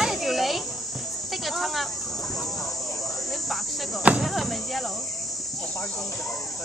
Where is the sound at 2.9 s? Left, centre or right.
Left.